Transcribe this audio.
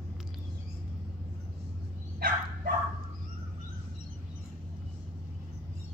(no speech)